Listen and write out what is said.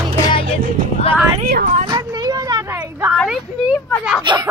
गया ये देखो गाड़ी हॉर्न नहीं बजा रहा है, गाड़ी प्लीज बजा।